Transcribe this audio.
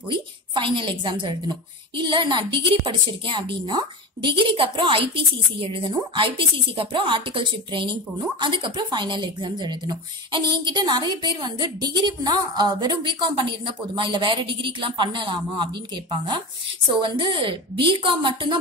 போய் final exams எழுதணும். இல்ல நான் டிகிரி படிச்சிருக்கேன் அப்படின்னா டிகிரிக்கு அப்புறம் ஐபிசிசி எழுதணும், ஐபிசிசிக்கு அப்புறம் ஆர்டிகல்ஷிப் ட்ரைனிங் போகணும், அதுக்கப்புறம் ஃபைனல் எக்ஸாம்ஸ் எழுதணும். அண்ட் என்கிட்ட நிறைய பேர் வந்து டிகிரினா வெறும் பிகாம் பண்ணியிருந்தா போதுமா, இல்ல வேற டிகிரிக்கெல்லாம் பண்ணலாமா அப்படின்னு கேட்பாங்க. ஸோ வந்து பிகாம் மட்டும்தான்.